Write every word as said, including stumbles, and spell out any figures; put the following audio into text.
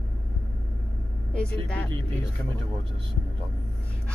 Isn't that T P D P's coming beautiful? Towards us.